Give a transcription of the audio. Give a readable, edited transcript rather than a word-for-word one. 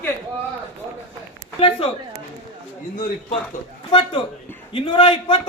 Plus. 220. 20, 220.